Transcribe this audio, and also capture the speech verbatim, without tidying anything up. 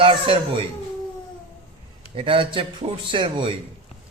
কালার্সের বই, এটা হচ্ছে ফ্রুটসের বই।